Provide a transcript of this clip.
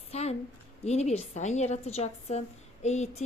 Sen yeni bir sen yaratacaksın. Eğitim.